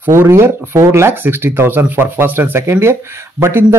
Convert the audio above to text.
4 year, 4,60,000 for first and second year. But in the